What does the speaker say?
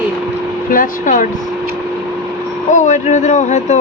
Flash cards. ও, এটার ভেতরে হয়তো।